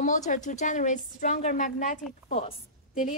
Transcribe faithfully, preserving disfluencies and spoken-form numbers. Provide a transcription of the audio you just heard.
Motor to generate stronger magnetic force.